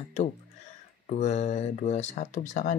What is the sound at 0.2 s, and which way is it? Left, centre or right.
Speech, left.